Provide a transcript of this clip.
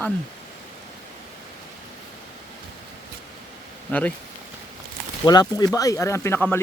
Ari. Wala pong iba ay. Ari ang pinakamali.